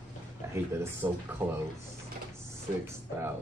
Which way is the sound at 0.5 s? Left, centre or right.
Centre.